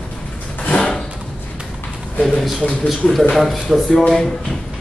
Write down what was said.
Credo che si sono discutere tante situazioni.